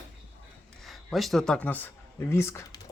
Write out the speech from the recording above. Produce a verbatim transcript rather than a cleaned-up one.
Бачите, отак у нас віск.